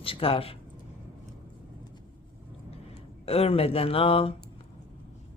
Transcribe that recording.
Çıkar. Örmeden al.